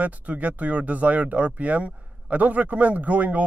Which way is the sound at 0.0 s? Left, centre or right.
Right.